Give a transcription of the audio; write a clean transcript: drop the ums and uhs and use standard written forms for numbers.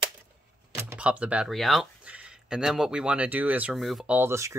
Pop the battery out. And then what we want to do is remove all the screws.